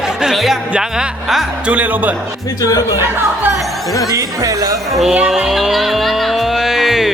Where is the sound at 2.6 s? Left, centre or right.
Left.